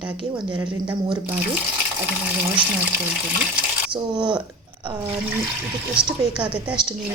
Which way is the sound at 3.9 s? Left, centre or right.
Centre.